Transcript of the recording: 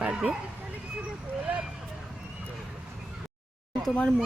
পারবে। তোমার।